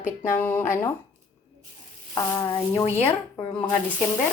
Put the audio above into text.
Ng ano, New Year or mga December.